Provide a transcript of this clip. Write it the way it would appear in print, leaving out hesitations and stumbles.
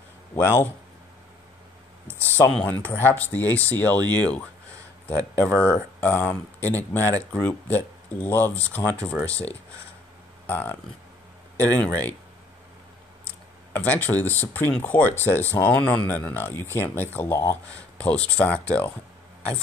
Well, someone, perhaps the ACLU, that ever enigmatic group that loves controversy. At any rate, eventually the Supreme Court says, oh, no, no, no, no, you can't make a law post facto. I